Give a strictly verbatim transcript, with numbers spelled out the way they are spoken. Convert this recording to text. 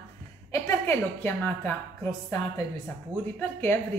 E perché l'ho chiamata crostata ai due sapori? Perché avrete